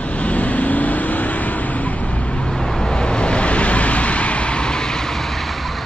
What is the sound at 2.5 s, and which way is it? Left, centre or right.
Vehicle, centre.